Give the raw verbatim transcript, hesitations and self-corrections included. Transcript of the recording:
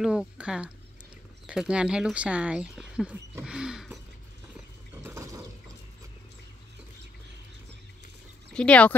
ลูกค่ะ ฝึกงานให้ลูกชาย พี่เดียวเค